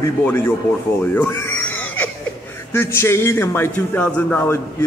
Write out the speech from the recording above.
Be bought in your portfolio. The chain and my $2,000, you